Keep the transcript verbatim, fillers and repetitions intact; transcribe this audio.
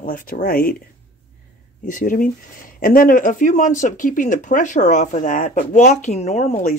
Left to right. You see what I mean? And then a, a few months of keeping the pressure off of that, but walking normally.